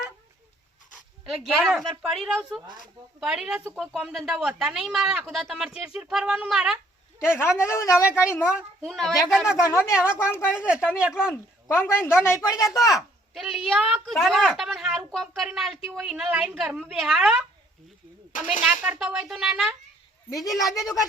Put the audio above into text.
એટલે ઘેર અંદર પડી રહું છું, પડી રહું છું. કોઈ કોમ ધંધા હોતા નહીં મારા. આખો દાડો તમારે ચેર ચેર ફરવાનું મારા. તે સામે તો હું નવે કરી મો. હું નવાઈ જગતમાં ઘણો મેં હવે કામ કર્યું છે, તમે એકલો કામ કરીને ધો નહીં પડી જતો. તે લઈ આવો કે જો તારે. તમને સારું કોમ કરીને આલતી હોય એને લાઈન ઘરમાં બેહાડો. અમે ના કરતા હોય તો નાના. બીજી લાવી દઉં કે.